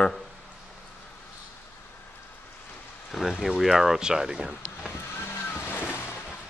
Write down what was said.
And then here we are outside again.